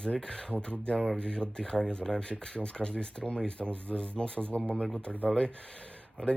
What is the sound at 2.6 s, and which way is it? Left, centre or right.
Speech, left.